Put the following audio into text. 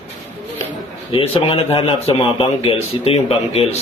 Yun, sa mga naghanap sa mga bangles, ito yung bangles.